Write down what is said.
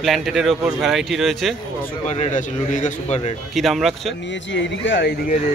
প্ল্যান্টেডের ওপর ভ্যারাইটি রয়েছে। Super red আছে, লুডুইকা সুপার রেড। কি দাম রাখছো? নিয়েছি এইদিকে আর এইদিকে।